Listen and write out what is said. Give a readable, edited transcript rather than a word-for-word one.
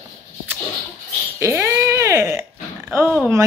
Yeah. Oh my.